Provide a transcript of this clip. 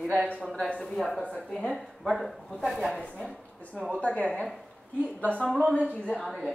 13x 15x से भी आप कर सकते हैं। बट होता क्या है इसमें होता क्या है कि दशमलव में चीजें आने लगती।